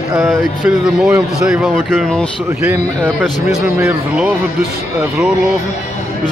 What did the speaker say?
Ik vind het mooi om te zeggen van we kunnen ons geen pessimisme meer veroorloven.